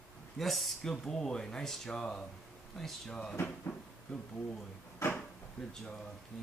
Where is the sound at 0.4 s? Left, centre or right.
Centre.